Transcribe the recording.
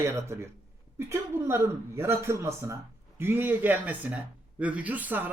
Yaratılıyor. Bütün bunların yaratılmasına, dünyaya gelmesine ve vücut.